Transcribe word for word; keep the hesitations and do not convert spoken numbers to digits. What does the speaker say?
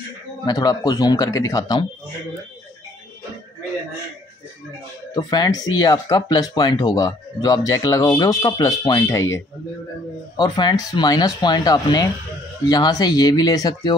मैं थोड़ा आपको जूम करके दिखाता हूँ। तो फ्रेंड्स ये आपका प्लस पॉइंट होगा, जो आप जैक लगाओगे उसका प्लस पॉइंट है ये। और friends minus point आपने यहाँ से ये भी ले सकते हो।